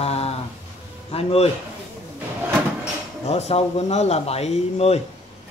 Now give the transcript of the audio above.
20, độ sâu của nó là 70.